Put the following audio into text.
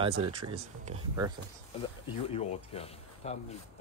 Sides of the trees. Okay, perfect. 이거 어떻게 알아?